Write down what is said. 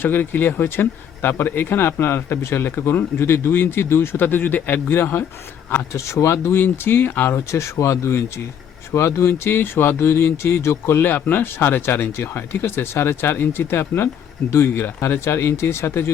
আশা করি ক্লিয়ার হয়েছেন। তারপরে এখানে আপনার একটা বিষয় লক্ষ্য করুন, যদি 2 ইঞ্চি 2 সুতাতে যদি এক গিরা হয়, আচ্ছা 2.25 ইঞ্চি আর হচ্ছে 2.25 ইঞ্চি, 2.25 ইঞ্চি 2.25 ইঞ্চি যোগ করলে আপনার 4.5 ইঞ্চি হয়, ঠিক আছে। 4.5 ইঞ্চিতে আপনার 2 গিরা, 4.5 ইঞ্চির সাথে যদি